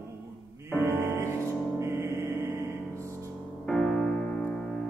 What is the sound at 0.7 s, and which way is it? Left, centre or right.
Music, right.